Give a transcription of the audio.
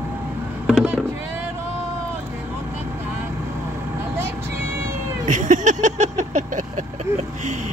¡El lechero! Llegó cantando. ¡La leche!